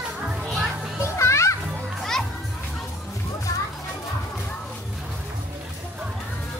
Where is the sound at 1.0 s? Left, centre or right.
Left.